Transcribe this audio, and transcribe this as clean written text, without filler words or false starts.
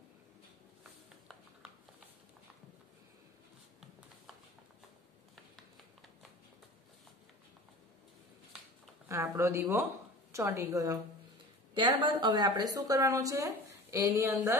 આપણો દીવો ચોંટી ગયો. ત્યારબાદ હવે આપણે શું કરવાનું છે, એની અંદર